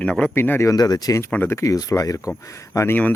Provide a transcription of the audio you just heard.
அப்படின்னா கூட பின்னாடி வந்து அதை சேஞ்ச் பண்ணுறதுக்கு யூஸ்ஃபுல்லாக இருக்கும். நீங்கள் வந்து.